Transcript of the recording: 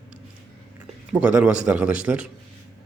Bu kadar basit arkadaşlar.